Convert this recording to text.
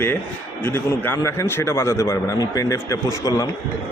যদি কোনো গান রাখেন সেটা বাজাতে পারবেন। আমি পেনড্রাইভটা পুশ করলাম।